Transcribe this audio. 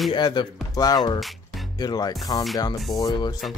You add the flour, it'll like calm down the boil or something.